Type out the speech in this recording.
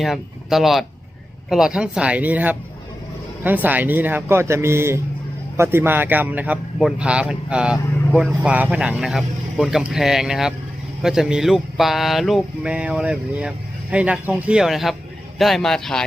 ครับตลอดทั้งสายนี้นะครับ ทั้งสายนี้นะครับก็จะมี ประติมากรรมนะครับ บนฝาผนังนะครับ บนกำแพงนะครับ ก็จะมีรูปปลารูปแมวอะไรแบบนี้ครับให้นักท่องเที่ยวนะครับ ได้มาถ่าย